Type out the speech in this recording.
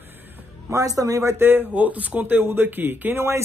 Mas também vai ter outros conteúdos aqui. Quem não é